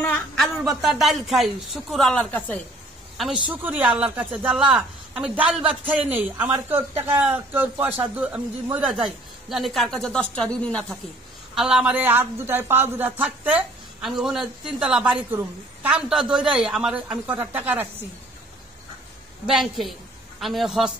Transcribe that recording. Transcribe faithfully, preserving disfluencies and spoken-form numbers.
আলুর ভর্তা ডাল খাই, শুকুর আল্লাহর কাছে, আমি শুকুরিয়া আল্লাহর কাছে। জাল্লা আমি ডাল ভাত খাই নেই, আমার কেউ টাকা কেউ পয়সা আমি যদি মইরা যাই জানি কার কাছে দশটা ঋণী না থাকি। আল্লাহ আমার এই হাত দুটায় পা দুটা থাকতে আমি ওখানে তিনতলা বাড়ি করুম, কামটা দৌড়াই আমার আমি কটা টাকা রাখছি ব্যাংকে, আমি হজ।